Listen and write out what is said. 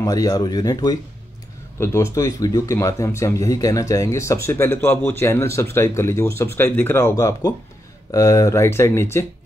हमारी RO unit हुई। तो दोस्तों इस वीडियो के माध्यम से हम यही कहना चाहेंगे, सबसे पहले तो आप वो चैनल सब्सक्राइब कर लीजिए, वो सब्सक्राइब दिख रहा होगा आपको राइट साइड नीचे।